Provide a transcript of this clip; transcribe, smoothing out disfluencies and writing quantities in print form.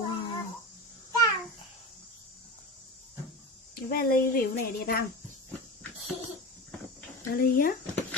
Cái vali rượu này đẹp không? Vali á.